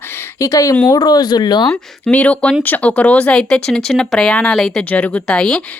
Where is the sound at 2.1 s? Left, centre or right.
Centre.